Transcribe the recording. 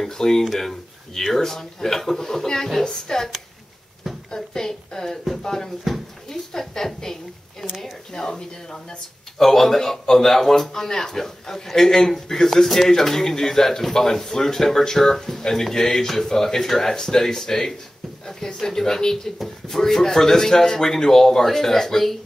Cleaned in years. Long time. Yeah. Now, he stuck a thing, the bottom, he stuck that thing in there too. No, he did it on this. Oh, on that one? On that one, okay. And because this gauge, I mean, you can do that to find flue temperature and to gauge if you're at steady state. Okay, so do we need to worry about For this test, doing that? we can do all of our tests What is that, with Lee?